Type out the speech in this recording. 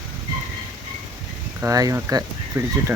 കായുമൊക്കെ പിടിച്ചിട്ടുണ്ട്.